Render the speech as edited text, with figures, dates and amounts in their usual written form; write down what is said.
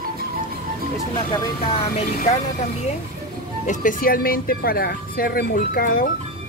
Es una carreta americana también, especialmente para ser remolcado.